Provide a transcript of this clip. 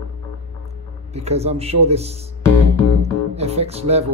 because I'm sure this FX level